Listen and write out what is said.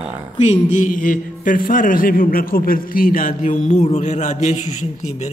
Quindi per fare per esempio una copertina di un muro che era 10 cm,